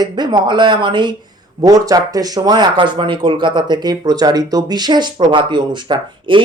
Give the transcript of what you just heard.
দেখবে মহালয়া মানেই ভোর 4টের সময় আকাশবাণী কলকাতা থেকে প্রচারিত বিশেষ প্রভাতী অনুষ্ঠান। এই।